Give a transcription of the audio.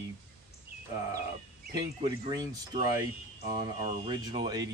Pink with a green stripe on our original